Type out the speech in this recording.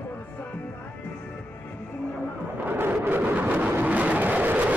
(no speech)